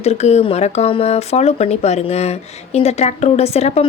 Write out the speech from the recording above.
மறக்காமல் ஃபாலோ பண்ணி பாருங்கள். இந்த டிராக்டரோட சிறப்பம்சம்.